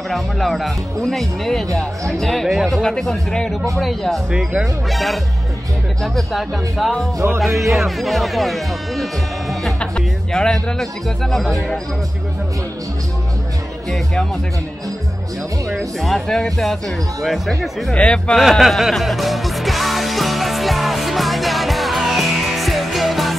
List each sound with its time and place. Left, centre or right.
0.1 s speech: centre
9.8 s speech: centre
13.8 s speech: centre
15.7 s speech: centre
17.9 s speech: centre
18.3 s music: centre